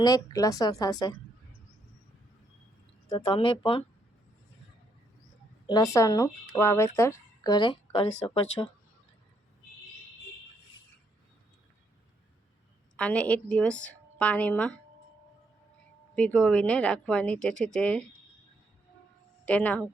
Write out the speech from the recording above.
અનેક લસણ થશે. તો તમે પણ લસણનું વાવેતર ઘરે કરી શકો છો. આને એક દિવસ પાણીમાં ભીગોવીને રાખવાની, તેથી તેના.